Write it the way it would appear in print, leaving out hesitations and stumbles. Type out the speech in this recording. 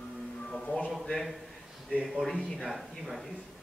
Most of them, the original images.